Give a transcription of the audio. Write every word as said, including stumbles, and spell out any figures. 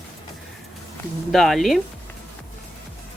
Далі.